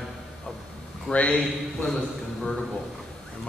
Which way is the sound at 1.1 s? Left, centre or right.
Left.